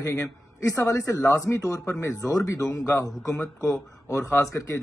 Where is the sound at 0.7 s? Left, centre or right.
Left.